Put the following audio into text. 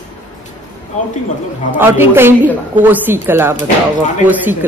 Outing मतलब dhaba. Outing कहीं भी। कोसी कला बताओ, कोसी।